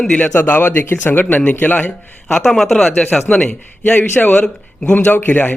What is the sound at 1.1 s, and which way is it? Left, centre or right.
Speech, left.